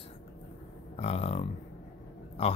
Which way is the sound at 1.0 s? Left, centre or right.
Left.